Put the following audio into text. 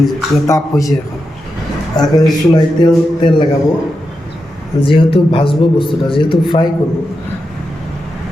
পুরো তাপ হয়েছে এখন। আর এখন চুলায় তেল লাগাবো, যেহেতু ভাজবো বস্তুটা, যেহেতু ফ্রাই করবো।